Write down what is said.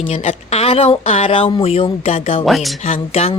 Yun at araw-araw mo yung gagawin What? Hanggang